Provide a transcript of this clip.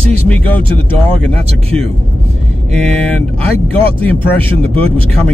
Sees me go to the dog, and that's a cue. And I got the impression the bird was coming.